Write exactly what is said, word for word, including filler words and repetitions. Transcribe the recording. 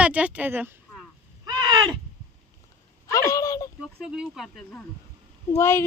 जास्त. हा. हाड. तो सगळी उकारतात झाडू. वायर.